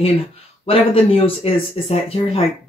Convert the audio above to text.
Whatever the news is, is that you're like,